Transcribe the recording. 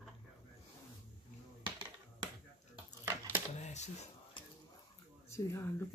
Glasses. See how I look.